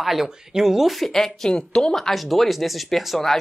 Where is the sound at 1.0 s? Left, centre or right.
Centre.